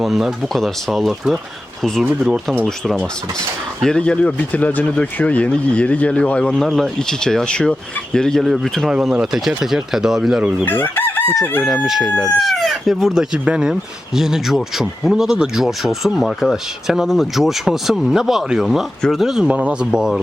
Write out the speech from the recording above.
Hayvanlar bu kadar sağlıklı, huzurlu bir ortam oluşturamazsınız. Yeri geliyor bit ilacını döküyor, yeri geliyor hayvanlarla iç içe yaşıyor. Yeri geliyor bütün hayvanlara teker teker tedaviler uyguluyor. Bu çok önemli şeylerdir. Ve buradaki benim yeni George'um. Bunun adı da George olsun mu arkadaş? Sen adın da George olsun mu? Ne bağırıyorsun la? Gördünüz mü bana nasıl bağırdı?